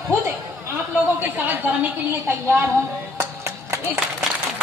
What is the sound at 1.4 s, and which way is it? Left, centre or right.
A woman's voice, right.